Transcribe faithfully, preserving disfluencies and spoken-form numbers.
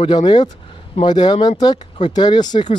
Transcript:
Ahogyan élt, majd elmentek, hogy terjesszék.